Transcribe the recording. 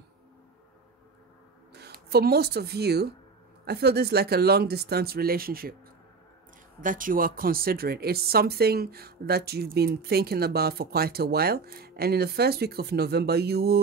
For most of you, I feel this is like a long distance relationship that you are considering. It's something that you've been thinking about for quite a while. And in the first week of November, you